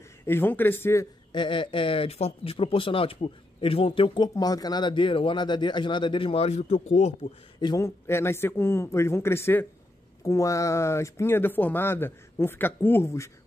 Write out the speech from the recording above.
Eles vão crescer de forma desproporcional, tipo, eles vão ter o corpo maior do que a nadadeira, ou as nadadeiras maiores do que o corpo. Eles vão nascer com. Eles vão crescer com a espinha deformada, vão ficar curvos.